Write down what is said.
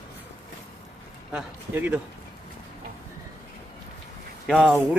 아, 여기도. 야, 올해.